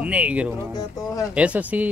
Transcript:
Negro, mano. Eso sí.